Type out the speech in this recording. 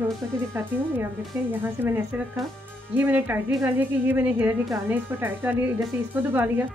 Close करके दिखाती हूँ। ये आप देखें, यहाँ से मैंने ऐसे रखा, ये मैंने टाइटली कर लिया कि ये मैंने हेयर निकालना है, इसको टाइट कर लिया, इधर से इसको दबा लिया।